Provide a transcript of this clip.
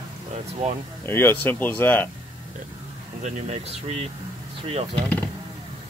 That's one. There you go, simple as that. And then you make three of them.